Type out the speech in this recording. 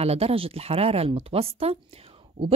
على درجة الحرارة المتوسطة.